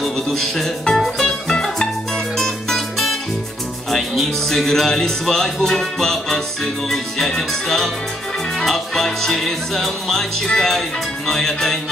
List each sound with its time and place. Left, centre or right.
0.0 s music: centre
3.9 s speech: centre
8.5 s music: centre